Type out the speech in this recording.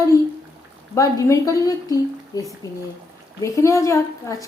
কারি বা ডিমের কারির একটি রেসিপি নিয়ে। দেখে নেওয়া যাক আজ।